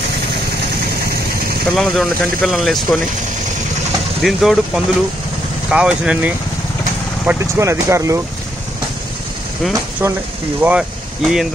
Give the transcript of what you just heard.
పిల్లల్ని చూడండి, చంటి పిల్లల్ని వేసుకొని దీంతోడు పందులు కావాల్సినన్ని పట్టించుకొని అధికారులు. చూడండి ఈ.